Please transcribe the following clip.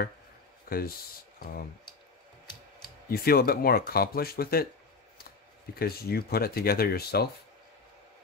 Because you feel a bit more accomplished with it because you put it together yourself.